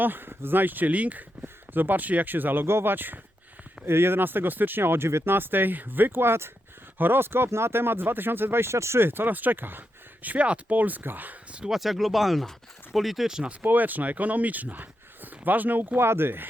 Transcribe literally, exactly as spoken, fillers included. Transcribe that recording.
Znajdźcie link, zobaczcie, jak się zalogować. jedenastego stycznia o dziewiętnastej wykład, horoskop na temat dwa tysiące dwudziesty trzeci. Co nas czeka? Świat, Polska, sytuacja globalna, polityczna, społeczna, ekonomiczna, ważne układy.